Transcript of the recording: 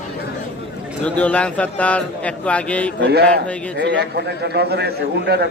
যদিও লায়ন্স তার একটু আগেই খুব টায়ার্ড হয়ে গিয়েছিল। এখন একটা নজরে গেছে হুন্ডাটা।